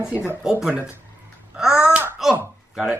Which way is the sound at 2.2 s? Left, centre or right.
Centre.